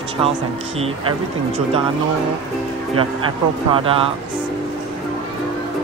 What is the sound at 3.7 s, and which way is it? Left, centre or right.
Speech, centre.